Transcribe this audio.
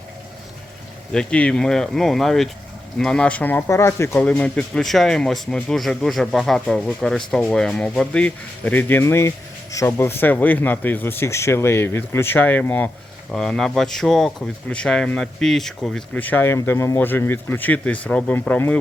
Який ми, ну, навіть на нашому апараті, коли ми підключаємось, ми дуже-дуже багато використовуємо води, рідини, щоб все вигнати з усіх щелей. Відключаємо на бачок, відключаємо на пічку, відключаємо, де ми можемо відключитись, робимо промив.